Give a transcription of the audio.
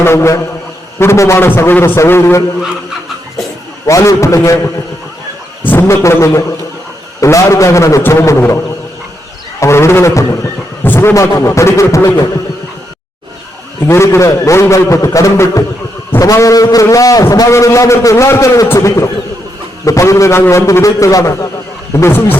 வயசானவங்க, குடும்பமான சகோதர சகோதரிகள், வாலிப பிள்ளைங்க, சின்ன குழந்தைங்க, எல்லாருக்காக நாங்கள் ஜெபம் பண்ணுகிறோம். அவங்களை விடுதலை பண்ணுங்க, சுகமாக்குங்க. படிக்கிற பிள்ளைங்க, இங்க இருக்கிற நோய்வாய்ப்பட்டு கடன்பட்டு சமாதானம் இருக்கிற எல்லா சமாதானம் இல்லாம இருக்கிற எல்லாருக்கும் நாங்கள் ஜெபிக்கிறோம். இந்த பகுதியில நாங்கள் வந்து விதைத்ததான இந்த.